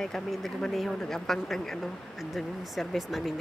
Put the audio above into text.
Kami nagmaneho, nag-abang ng ano, andyan yung service namin.